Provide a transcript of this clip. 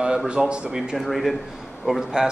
results that we've generated over the past